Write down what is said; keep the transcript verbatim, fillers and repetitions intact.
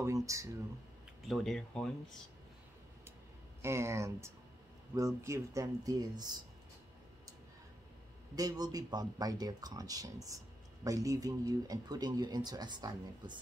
Going to blow their horns and will give them this. They will be bugged by their conscience by leaving you and putting you into a stagnant position.